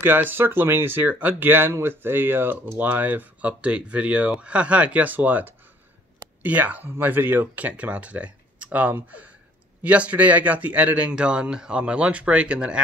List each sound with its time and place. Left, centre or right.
0.0 s speech: right; by 12.8 s centre